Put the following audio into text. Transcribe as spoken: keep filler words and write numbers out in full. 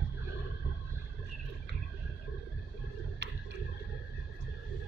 (no speech)